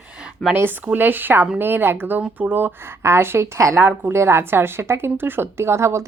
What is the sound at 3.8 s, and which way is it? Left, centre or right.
A woman's voice, right.